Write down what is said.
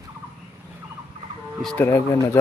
इस तरह का नज़ारा।